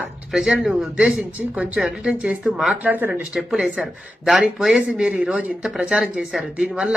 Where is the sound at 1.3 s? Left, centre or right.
Right.